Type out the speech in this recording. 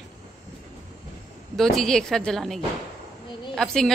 दो चीजें एक साथ जलाने की। अब सिंगल।